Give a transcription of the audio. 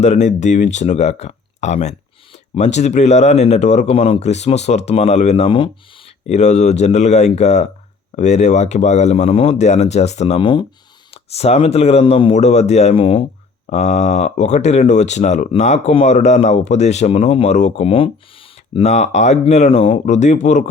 అందరినీ దీవించునుగాక. ఆమెన్. మంచిది ప్రియులారా, నిన్నటి వరకు మనం క్రిస్మస్ వర్తమానాలు విన్నాము. ఈరోజు జనరల్గా ఇంకా వేరే వాక్య భాగాలు మనము ధ్యానం చేస్తున్నాము. సామెతల గ్రంథం 3వ అధ్యాయము 1-2 వచనాలు. నా కుమారుడా, నా ఉపదేశమును మరువకుము, నా ఆజ్ఞలను హృదయపూర్వక.